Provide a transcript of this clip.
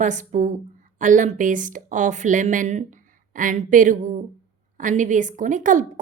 పసుపు, అల్లం paste, half lemon and పెరుగు అన్నీ వేసుకొని కలుపుకో.